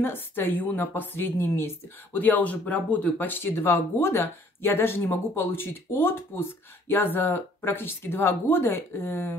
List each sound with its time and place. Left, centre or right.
0.0 s speech: left